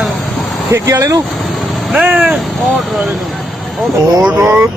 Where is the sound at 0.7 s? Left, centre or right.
Right.